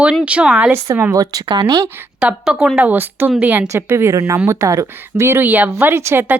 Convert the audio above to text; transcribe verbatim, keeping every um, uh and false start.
కొంచెం ఆలస్యం అవ్వచ్చు, కానీ తప్పకుండా వస్తుంది అని చెప్పి వీరు నమ్ముతారు. వీరు ఎవ్వరి చేత.